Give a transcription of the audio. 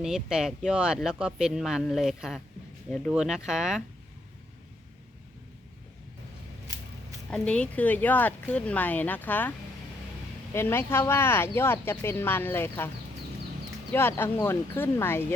นี้แตกยอดแล้วก็เป็นมันเลยค่ะ เดี๋ยวดูนะคะ อันนี้คือยอดขึ้นใหม่นะคะ เห็นไหมคะว่ายอดจะเป็นมันเลยค่ะ ยอดองุ่นขึ้นใหม่